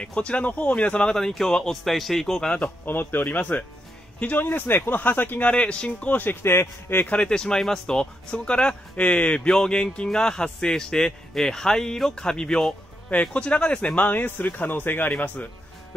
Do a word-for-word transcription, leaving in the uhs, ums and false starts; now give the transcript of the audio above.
こちらの方を皆様方に今日はお伝えしていこうかなと思っております。非常にですね、この葉先枯れ進行してきて、えー、枯れてしまいますと、そこから、えー、病原菌が発生して、えー、灰色カビ病、えー、こちらがですね、蔓延する可能性があります。